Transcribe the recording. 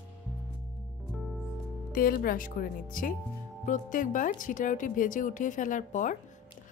তেল ব্রাশ করে নিচ্ছি। প্রত্যেকবার ছিটা রুটি ভেজে উঠিয়ে ফেলার পর।